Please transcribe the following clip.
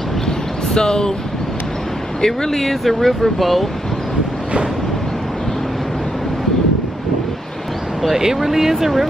So it really is a riverboat. But it really is a river.